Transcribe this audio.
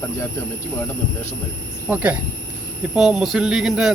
Panchayat committee വേണ്ട നിർദ്ദേശം നൽകി. ഓക്കെ, ഇപ്പോൾ മുസ്ലിം ലീഗിന്റെ.